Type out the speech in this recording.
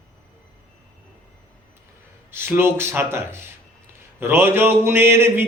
শ্লোক 27। রজগুণের।